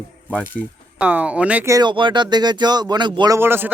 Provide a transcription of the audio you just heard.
বাকি। অনেকের অপারেটর দেখেছো, অনেক বড় বড় সেট।